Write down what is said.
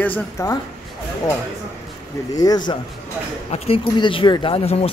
Beleza, tá? Ó, beleza. Aqui tem comida de verdade, nós vamos mostrar.